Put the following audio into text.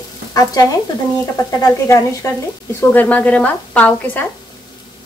आप चाहें तो धनिया का पत्ता डाल के गार्निश कर लें। इसको गर्मा गर्म आप पाव के साथ।